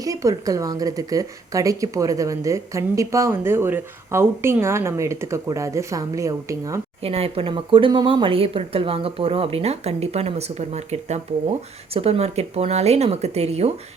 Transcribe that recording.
மளிகை பொருட்கள் வாங்குறதுக்கு கடைக்கு போகிறத வந்து கண்டிப்பாக வந்து ஒரு அவுட்டிங்காக நம்ம எடுத்துக்கக்கூடாது, ஃபேமிலி அவுட்டிங்காக. ஏன்னா இப்போ நம்ம குடும்பமாக மளிகை பொருட்கள் வாங்க போகிறோம் அப்படின்னா கண்டிப்பாக நம்ம சூப்பர் மார்க்கெட் தான் போவோம். சூப்பர் மார்க்கெட் போனாலே நமக்கு தெரியும்.